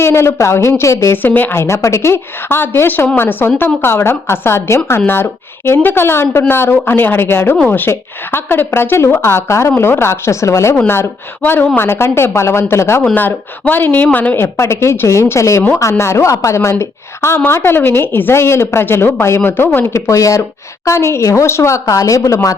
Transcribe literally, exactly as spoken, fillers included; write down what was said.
తేనెలు ప్రవహించే దేశమే అయినప్పటికీ ఆ దేశం మన సొంతం కావడం అసాధ్యం అన్నారు. ఎందుకలా అంటున్నారు అని అడిగాడు మోషే. అక్కడి ప్రజలు ఆకారంలో రాక్షసుల వలె ఉన్నారు. వారు మనకంటే బలవంతులుగా ఉన్నారు. వారిని మనం ఎప్పటికీ జయించలేము అన్నారు ఆ పది మంది. ఆ మాటలు విని ఇజ్రాయేలు ప్రజలు భయముతో వణికిపోయారు. కానీ యెహోషువ, కాలేబులు మాత్రం.